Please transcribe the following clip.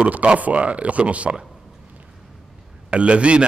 قاف ويقيم الصلاة. الذين.